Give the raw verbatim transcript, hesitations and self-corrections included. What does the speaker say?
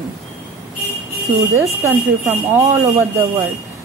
To this country from all over the world.